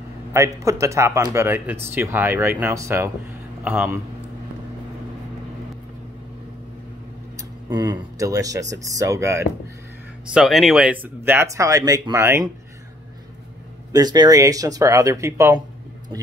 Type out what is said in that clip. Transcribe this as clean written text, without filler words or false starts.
I put the top on, but it's too high right now, so delicious. It's so good. So anyways, that's how I make mine. There's variations for other people.